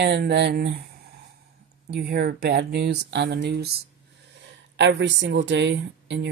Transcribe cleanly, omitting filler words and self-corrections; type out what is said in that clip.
And then you hear bad news on the news every single day in your